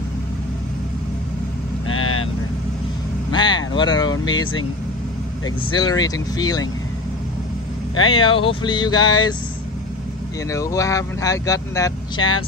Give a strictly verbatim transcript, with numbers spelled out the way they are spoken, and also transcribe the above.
And man, what an amazing, exhilarating feeling. And you know, hopefully you guys, you know, who haven't had gotten that chance.